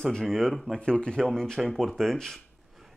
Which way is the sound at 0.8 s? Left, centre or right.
Centre.